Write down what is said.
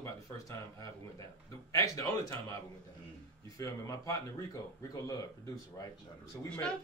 About the first time I ever went down. Actually, the only time I ever went down. You feel me? My partner Rico Love, producer, right? So we met.